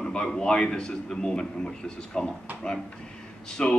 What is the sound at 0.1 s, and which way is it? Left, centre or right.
A man's voice, centre.